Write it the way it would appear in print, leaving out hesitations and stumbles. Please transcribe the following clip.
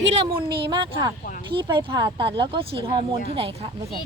พี่ละมุนนีมากค่ะ พี่ไปผ่าตัดแล้วก็ฉีดฮอร์โมนที่ไหนคะมาสั่น